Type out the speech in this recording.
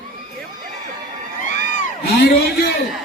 ఆ రోజు.